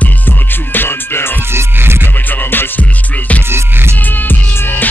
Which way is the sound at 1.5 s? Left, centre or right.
Right.